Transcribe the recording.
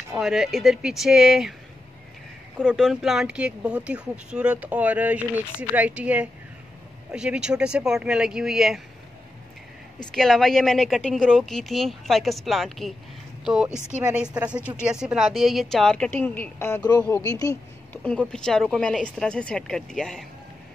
और इधर पीछे क्रोटोन प्लांट की एक बहुत ही खूबसूरत और यूनिक सी वैरायटी है, और ये भी छोटे से पॉट में लगी हुई है। इसके अलावा ये मैंने कटिंग ग्रो की थी फाइकस प्लांट की, तो इसकी मैंने इस तरह से चुटिया सी बना दी है। ये 4 कटिंग ग्रो हो गई थी, तो उनको फिर चारों को मैंने इस तरह से सेट कर दिया है।